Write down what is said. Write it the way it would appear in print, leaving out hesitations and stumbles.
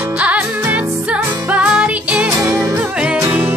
I met somebody in the rain.